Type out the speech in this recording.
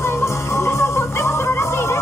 皆さんとっても素晴らしいです。